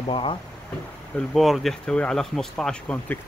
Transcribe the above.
4. ال board يحتوي على 15 contactor.